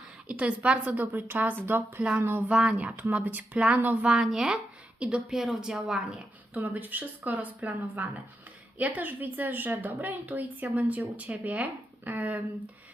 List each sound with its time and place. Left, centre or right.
0.3 s a woman's voice: right
1.1 s a woman's voice: right
2.5 s a woman's voice: right
4.0 s speech: centre
6.5 s a woman's voice: right